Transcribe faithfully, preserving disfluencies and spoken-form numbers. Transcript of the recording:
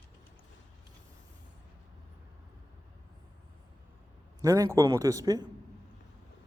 Ne renk oğlum o tesbih?